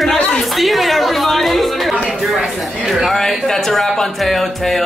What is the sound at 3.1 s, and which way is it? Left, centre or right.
Speech, centre.